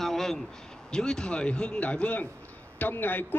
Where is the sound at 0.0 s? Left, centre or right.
Centre.